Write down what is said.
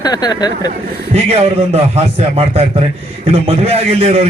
ಹೀಗೆ ಅವ್ರದೊಂದು ಹಾಸ್ಯ ಮಾಡ್ತಾ ಇರ್ತಾರೆ. ಇನ್ನು ಮದುವೆ ಆಗಿಲ್ಲದೆ ಇರೋರಿಗೆ.